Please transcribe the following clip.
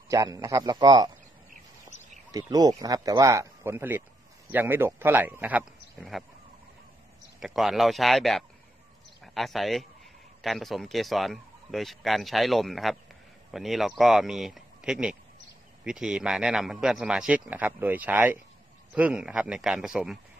จันทร์นะครับ แล้วก็ ติดลูกนะครับ แต่ว่าผลผลิตยังไม่ดกเท่าไหร่นะครับเห็นไหมครับ แต่ก่อนเราใช้แบบ อาศัย การผสมเกสรโดยการใช้ลมนะครับ วันนี้เราก็มีเทคนิค วิธีมาแนะนำเพื่อนๆสมาชิกนะครับ โดยใช้ ผึ้งนะครับในการผสม